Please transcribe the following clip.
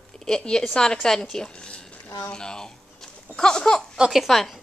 It's not exciting to you. No. No. Come. Okay, fine.